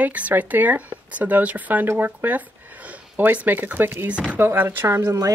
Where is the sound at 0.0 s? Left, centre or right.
Right.